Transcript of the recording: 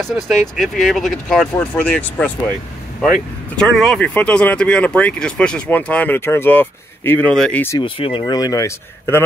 In the States, if you're able to get the card for it for the expressway. All right, to turn it off, your foot doesn't have to be on the brake. You just push this one time and it turns off, even though the AC was feeling really nice. And then